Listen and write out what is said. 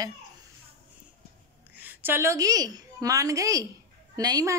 चलोगी? मान गई? नहीं मान।